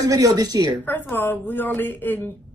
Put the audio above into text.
Video this year. First of all, we only in.